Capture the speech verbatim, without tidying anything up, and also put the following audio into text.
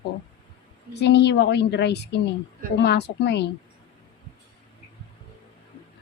Ko. Kasi hinihiwa ko yung dry skin eh. Pumasok na eh.